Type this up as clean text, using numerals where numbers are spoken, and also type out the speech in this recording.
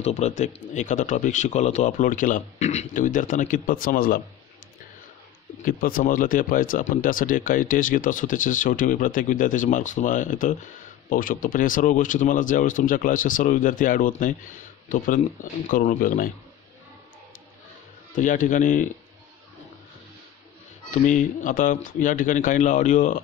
तो प्रत्येक एखादा टॉपिक शिकवला, तो अपलोड केला, तो विद्यार्थ्यांना कितपत समजला ते पाहायचं. आपण त्यासाठी एक काही टेस्ट घेत असतो, त्याच्या शेवटी प्रत्येक विद्यार्थ्याचे मार्क्स तुम्हाला इथं पाहू शकतो. पण हे सर्व गोष्टी तुम्हाला ज्यावेळेस तुमच्या क्लासचे सर्व विद्यार्थी ॲड होत नाही तोपर्यंत करून उपयोग नाही. तर या ठिकाणी तुम्ही आता या ठिकाणी काहींना ऑडिओ.